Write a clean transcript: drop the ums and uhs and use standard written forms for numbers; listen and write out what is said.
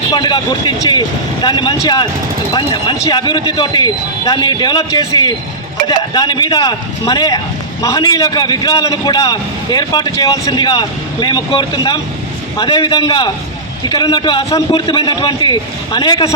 ఫండ్గా గుర్తించి దాన్ని మంచి మంచి అభివృద్ధితోటి దాన్ని డెవలప్ చేసి అదే దాని మీద మహనీయుల యొక్క విగ్రహాలను కూడా ఏర్పాటు చేయవలసిందిగా మేము కోరుతున్నాం. అదేవిధంగా ఇక్కడ ఉన్నటువంటి అసంపూర్తిమైనటువంటి అనేక.